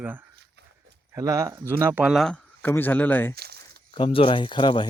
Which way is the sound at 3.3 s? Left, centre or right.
Right.